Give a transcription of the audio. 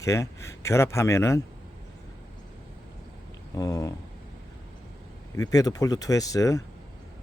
이렇게 결합하면은 위패드 폴드 2S.